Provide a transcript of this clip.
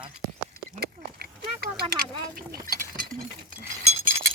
น่ากลัวกว่าฐานแรกอีก